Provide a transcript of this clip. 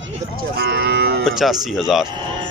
85,000۔